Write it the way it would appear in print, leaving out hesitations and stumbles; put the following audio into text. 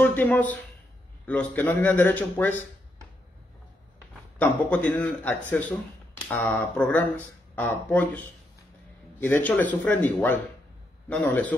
Últimos, los que no tienen derecho, pues, tampoco tienen acceso a programas, a apoyos. Y de hecho le sufren igual. No, le sufren.